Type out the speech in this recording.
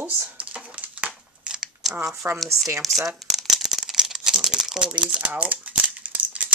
From the stamp set. Let me pull these out.